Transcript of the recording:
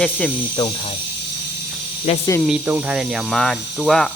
လျှပ်စစ်မီးသုံးထားတယ်။လျှပ်စစ်မီးသုံးထားတဲ့နေရာမှာ သူက